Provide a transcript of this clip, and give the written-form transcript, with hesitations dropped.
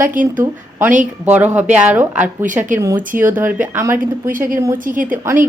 কিন্তু অনেক বড় হবে আরও, আর পুঁইশাকের মুচিও ধরবে। আমার কিন্তু পুঁইশাকের মুচি খেতে অনেক।